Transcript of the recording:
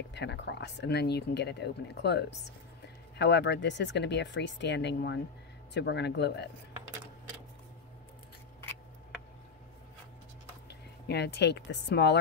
Pin across, and then you can get it to open and close. However, this is going to be a freestanding one, so we're going to glue it. You're going to take the smaller